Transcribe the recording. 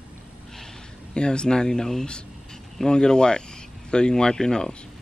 You have a snotty nose. I'm going to get a wipe so you can wipe your nose.